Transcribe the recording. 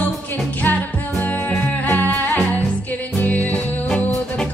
Caterpillar has given you the